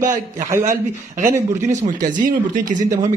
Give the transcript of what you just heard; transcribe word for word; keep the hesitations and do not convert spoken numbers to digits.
بقى يا حبيب قلبي غني ببروتين اسمه الكازين، والبروتين الكازين ده مهم.